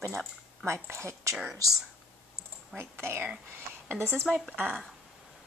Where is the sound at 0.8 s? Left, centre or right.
Right.